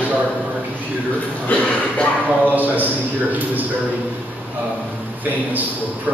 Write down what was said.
Our computer. Carlos, I see here, he was very famous for